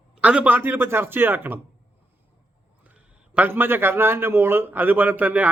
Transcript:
അത് പാർട്ടിയിൽ ഇപ്പോൾ ചർച്ചയാക്കണം. പത്മജ കരുണാകരന്റെ മോള്, അതുപോലെ തന്നെ.